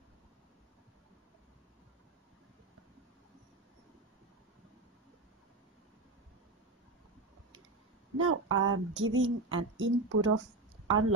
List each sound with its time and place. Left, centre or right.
8.2 s speech: right